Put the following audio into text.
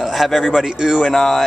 Have everybody ooh and ah.